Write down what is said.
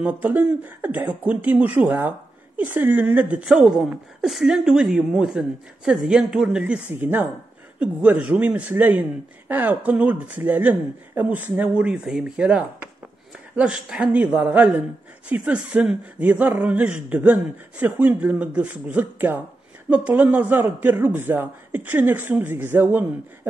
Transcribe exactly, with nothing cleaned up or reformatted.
Neṭlen ad d-ḥekkun timucuha, isallen la d-ttawḍen, slan-d wid yemmuten, tadyant ur nelli seg-neɣ. Deg ugerjum imeslayen, ɛewqen ur d-ttlalen, amusnaw ur yefhim kra. La ceṭṭḥen iderɣalen, s ifassen d iḍarren la jeddben, sakin-d lmeggez seg uẓekka. Neṭlen aẓar n tirrugza, ččan aksum zegzawen.